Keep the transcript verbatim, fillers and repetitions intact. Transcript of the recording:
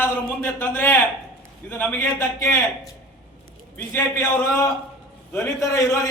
ಆದ್ರೂ ಮುಂದೆ ತಂದ್ರೆ ಇದು ನಮಗೆ ಧಕ್ಕೆ. ಬಿಜೆಪಿ ಅವರು ದಲಿತರ ವಿರೋಧಿ.